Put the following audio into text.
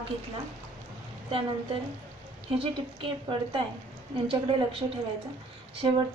घेतला. त्यानंतर हे जे टिपके पडताय यांच्याकडे लक्ष ठेवायचं. शेवट.